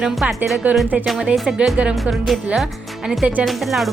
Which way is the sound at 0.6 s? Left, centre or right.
Right.